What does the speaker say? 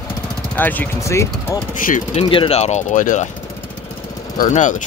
As you can see, oh shoot, didn't get it out all the way, did I? Or no, the